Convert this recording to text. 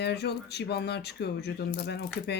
Alerji olup çibanlar çıkıyor vücudunda. Ben o köpeğin